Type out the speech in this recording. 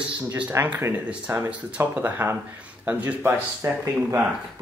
And just anchoring it this time, it's the top of the hand, and just by stepping back.